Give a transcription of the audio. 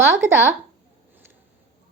ಭಾಗದ.